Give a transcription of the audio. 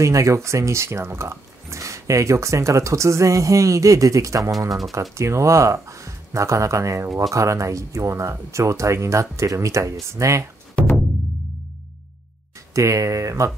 な玉泉錦なのか、玉泉から突然変異で出てきたものなのかっていうのは、なかなかね、わからないような状態になってるみたいですね。で、まあ、